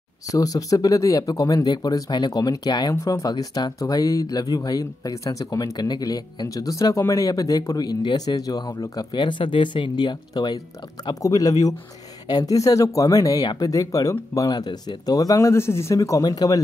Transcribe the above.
सो सबसे पहले तो यहाँ पे कमेंट देख पा रहे हो, इस भाई ने कमेंट किया I am from Pakistan. तो भाई लव you भाई पाकिस्तान से कमेंट करने के लिए। एंड जो दूसरा कमेंट है यहाँ पे देख पा रहे हो इंडिया से, जो हम लोग का प्यारा सा देश है इंडिया, तो भाई आपको भी love you. And तीसरा जो कमेंट है यहाँ पे देख पा रहे हो बांग्लादेश से, तो भाई बांग्लादेश से जिसने भी कमेंट किया भाई।